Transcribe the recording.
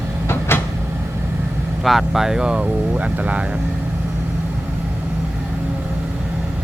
พลาดไปก็โอ้อันตรายครับ